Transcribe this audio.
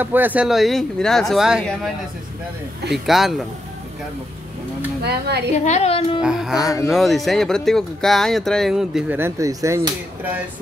Puede hacerlo ahí, mira, suave. Sí, ya no hay necesidad de picarlo. Picarlo. Vaya María. Qué raro, ¿no? Ajá, nuevo diseño, pero te digo que cada año traen un diferente diseño. Sí, trae.